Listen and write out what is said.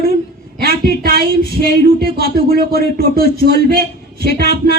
At a time সেই রুটে কতগুলো করে টোটো চলবে সেটা আপনার।